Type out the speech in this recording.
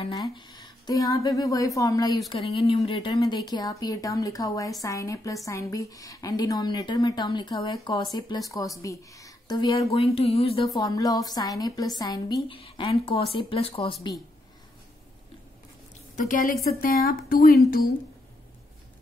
करना है। तो यहाँ पे भी वही फॉर्मूला यूज करेंगे। न्यूमरेटर में देखिए आप, ये टर्म लिखा हुआ है sine A plus sine B and denominator में टर्म लिखा हुआ है cos A plus cos B। तो we are going to use the formula of sine A plus sine B and cos A plus cos B। तो क्या लिख सकते हैं आप, 2 into